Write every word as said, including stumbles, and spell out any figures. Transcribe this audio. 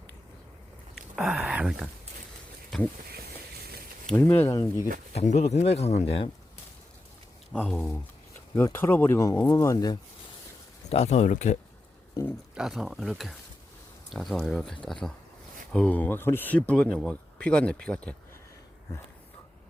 아, 그러니까 당 얼마나 다른지 이게 당도도 굉장히 강한데, 아우, 이거 털어버리면 어마어마한데, 따서 이렇게, 음, 따서 이렇게 따서 이렇게 따서, 어우, 막 손이 시뻘건네. 막 피 같네, 피 같아.